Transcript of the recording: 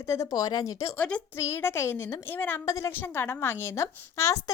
എടുത്തത് പോരാഞ്ഞിട്ട് ഒരു സ്ത്രീയുടെ കയ്യിൽ നിന്നും ഇവൻ 50 ലക്ഷം കടം വാങ്ങിയെന്നും ആ സ്ത്രീ